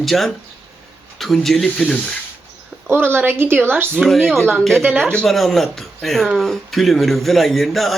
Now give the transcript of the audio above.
Can Tunceli Pülümür. Oralara gidiyorlar. Sünni olan Buraya gelip dedeler. geldiklerini bana anlattı. Evet. Pülümür'ün falan yerinde.